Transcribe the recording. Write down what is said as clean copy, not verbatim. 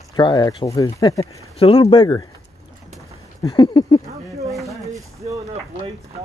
Triaxle. It's a little bigger. I'm sure there's still enough weight.